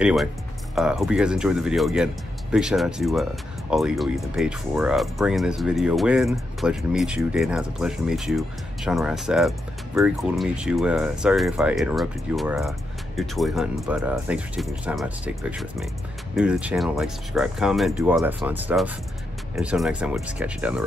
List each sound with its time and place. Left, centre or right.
0.0 s speech: centre